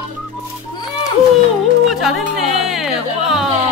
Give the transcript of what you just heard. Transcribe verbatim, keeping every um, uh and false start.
오, 오, 잘했네. 우와.